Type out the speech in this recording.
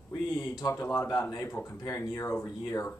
We talked a lot about in April comparing year over year.